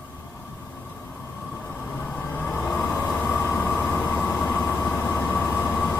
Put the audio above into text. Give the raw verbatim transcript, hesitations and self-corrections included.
(no speech)